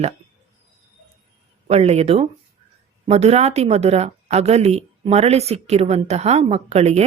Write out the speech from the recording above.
ಒಳ್ಳೆಯದು. ಮಧುರಾತಿ ಮಧುರ ಅಗಲಿ ಮರಳಿ ಸಿಕ್ಕಿರುವಂತಹ ಮಕ್ಕಳಿಗೆ.